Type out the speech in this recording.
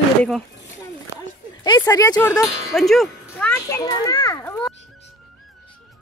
ये देखो, ए सरिया छोड़ दो मंजू। वहाँ चलो ना।